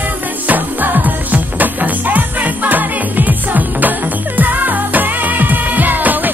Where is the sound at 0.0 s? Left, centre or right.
Right.